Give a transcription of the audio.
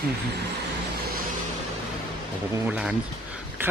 โอ้โหร้าน